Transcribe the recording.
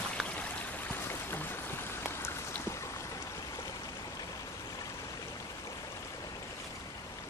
(no speech)